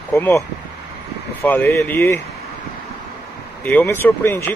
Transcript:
Como eu falei ali, eu me surpreendi.